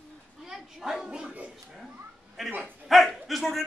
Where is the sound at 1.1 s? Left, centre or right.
Centre.